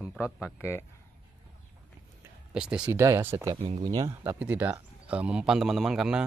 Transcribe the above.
Semprot pakai pestisida ya setiap minggunya, tapi tidak mempan teman-teman karena